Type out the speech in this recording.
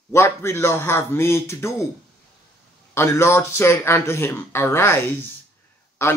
What wilt thou have me to do? And the Lord said unto him, Arise and